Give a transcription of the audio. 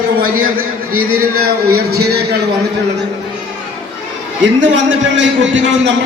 വലിയ രീതിയിലുള്ള ഉയർച്ചയിലേക്കാണ് വന്നിട്ടുള്ളത്. ഇന്ന് വന്നിട്ടുള്ള ഈ കുട്ടികളും നമ്മൾ.